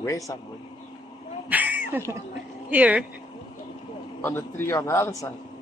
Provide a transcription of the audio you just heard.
Where somewhere? Here. On the tree on the other side.